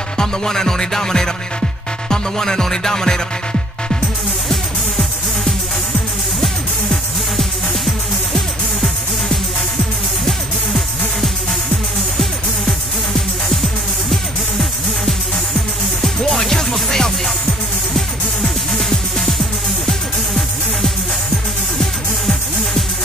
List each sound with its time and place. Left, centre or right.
0.2 s music: centre
6.4 s music: centre
16.0 s music: centre